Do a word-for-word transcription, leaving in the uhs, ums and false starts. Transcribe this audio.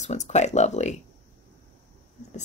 This one's quite lovely.